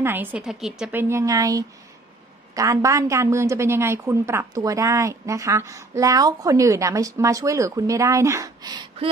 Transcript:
ไหนเศรษฐกิจจะเป็นยังไง การบ้านการเมืองจะเป็นยังไงคุณปรับตัวได้นะคะ แล้วคนอื่นนะมาช่วยเหลือคุณไม่ได้นะ เพื่อ